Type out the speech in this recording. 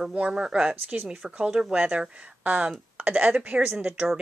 Warmer, excuse me, for colder weather. The other pair's in the